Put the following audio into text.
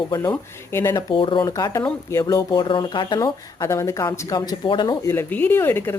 ஒவ்வொன்றும் என்னென்ன போடுறோன்னு காட்டணும், எவ்வளோ போடுறோன்னு காட்டணும், அதை வந்து காமிச்சு காமிச்சு போடணும். இதில் வீடியோ எடுக்கிறது.